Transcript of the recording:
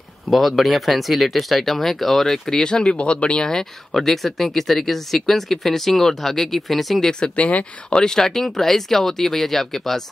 बहुत बढ़िया fancy latest item है और क्रिएशन भी बहुत बढ़िया है। और देख सकते हैं किस तरीके से सीक्वेंस की फिनिशिंग और धागे की फिनिशिंग देख सकते हैं। और स्टार्टिंग प्राइस क्या होती है भैया जी आपके पास?